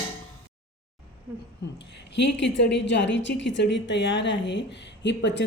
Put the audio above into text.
ही खिचडी, ज्वारीची खिचडी तयार आहे. ही पचन.